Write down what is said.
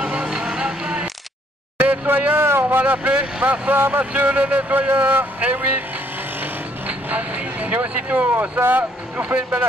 Nettoyeur, on va l'appeler Vincent Mathieu le nettoyeur, et oui. Et aussitôt, ça nous fait une belle